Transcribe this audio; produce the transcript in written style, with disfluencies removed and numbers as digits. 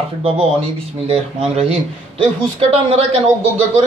Perfect বাবা অনি, বিসমিল্লাহির রহমানির রহিম। তো এই ফুচকাটা আপনারা কেন অজ্ঞ করে।